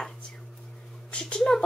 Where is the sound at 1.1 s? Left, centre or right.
Centre.